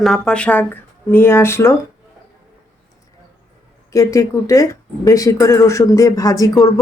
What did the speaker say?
নাপা শাক নিয়ে আসলো, কেটে কুটে বেশি করে রসুন দিয়ে ভাজি করব।